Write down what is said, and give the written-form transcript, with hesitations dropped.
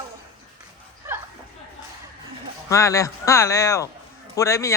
มาแล้ว มาแล้ว ผู้ใดมี